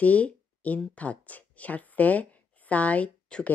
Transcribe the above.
in touch, chassé, side together.